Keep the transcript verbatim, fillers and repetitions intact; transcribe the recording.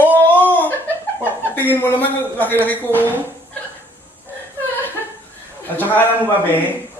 Oo! Pa- Tingin mo naman, laki-laki ko. Oh. At saka alam mo ba, be?